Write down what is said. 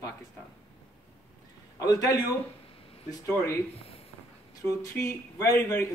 Pakistan. I will tell you the story through three very, very